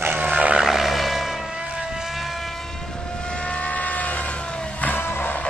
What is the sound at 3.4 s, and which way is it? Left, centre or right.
Vehicle, left.